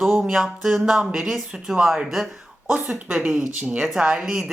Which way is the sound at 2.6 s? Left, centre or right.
Right.